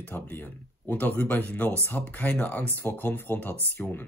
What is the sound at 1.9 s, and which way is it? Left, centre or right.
Speech, centre.